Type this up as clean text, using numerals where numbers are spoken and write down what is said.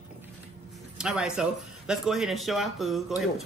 All right, so let's go ahead and show our food. Go ahead and put